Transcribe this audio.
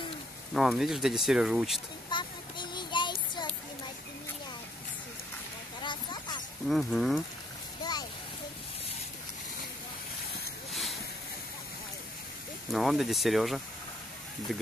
Ну, вон, видишь, дядя Сережа учит. Папа, ты меня еще снимай, ты меня еще снимай. Хорошо, папа? Угу. Давай. Ну, он дядя Сережа.